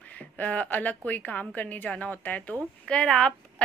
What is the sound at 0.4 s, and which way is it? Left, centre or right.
Speech, left.